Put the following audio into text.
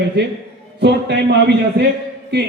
છે, શોર્ટ ટાઈમમાં આવી જશે કે.